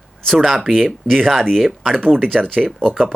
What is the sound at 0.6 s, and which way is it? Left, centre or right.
Speech, centre.